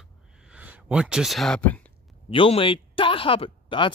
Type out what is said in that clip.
What just happened? You made that happen. That's